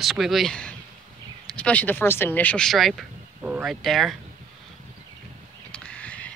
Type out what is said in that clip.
Squiggly, especially the first initial stripe right there.